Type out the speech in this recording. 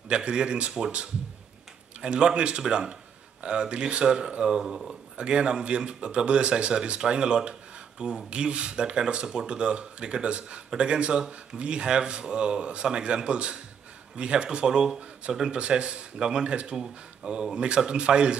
Their career in sports. And lot needs to be done. Dilip sir, again, VM Prabhudesai sir is trying a lot to give that kind of support to the cricketers. But again, sir, we have some examples. We have to follow certain process. Government has to make certain files.